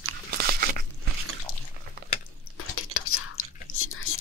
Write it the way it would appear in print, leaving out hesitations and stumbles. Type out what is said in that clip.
ポテトさ、しなし。